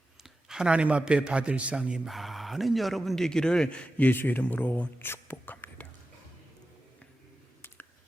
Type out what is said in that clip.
하나님 앞에 받을 상이 많은 여러분 되기를 예수 이름으로 축복합니다.